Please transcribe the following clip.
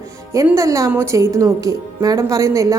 എന്തെല്ലാമോ ചെയ്തു നോക്കി. മാഡം പറയുന്ന എല്ലാ